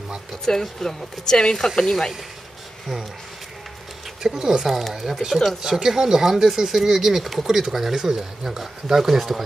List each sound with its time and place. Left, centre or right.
0.5 s speech: centre
4.4 s speech: centre
7.2 s speech: centre
7.5 s speech: centre